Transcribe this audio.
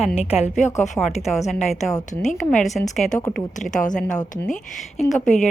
అన్నీ కలిపి ఒక 40,000 అయితే అవుతుంది. ఇంకా మెడిసిన్స్కి అయితే ఒక 2-3 థౌసండ్ అవుతుంది. ఇంకా.